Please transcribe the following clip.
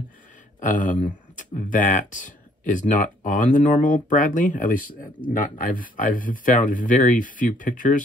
That is not on the normal Bradley. At least not. I've found very few pictures.